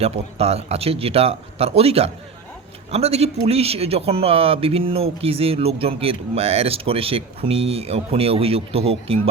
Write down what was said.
নিরাপত্তা আছে, যেটা তার অধিকার। আমরা দেখি পুলিশ যখন বিভিন্ন কেসে লোকজনকে অ্যারেস্ট করে, সে খুনি অভিযুক্ত হোক কিংবা।